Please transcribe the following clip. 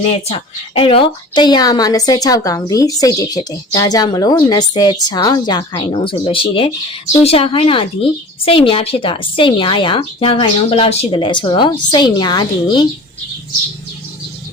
နဲ့6အဲ့တော့100မှာ26ကောင်ဒီဆိတ်တွေဖြစ်တယ်။ဒါကြောင့်မလို့26ရာခိုင်နှုန်းဆိုပြီးရှိတယ်။သူရှာခိုင်းတာဒီဆိတ်များဖြစ်တာဆိတ်များရာရာခိုင်နှုန်းဘယ်လောက်ရှိတယ်လဲဆိုတော့ဆိတ်များဒီ